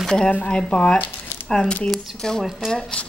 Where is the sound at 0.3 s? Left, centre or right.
Left.